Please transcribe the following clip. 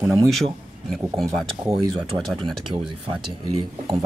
Na mwisho ni kuconvert. Kwa hizo hatua tatu inatakiwa uzifuate ili kuconvert.